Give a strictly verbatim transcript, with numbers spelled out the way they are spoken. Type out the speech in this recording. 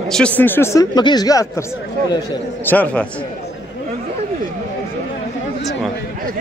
شو السن شو السن؟ ما كاينش كاع الطرس. شارفات.